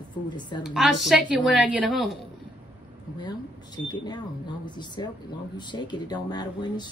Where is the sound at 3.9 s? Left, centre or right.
Centre.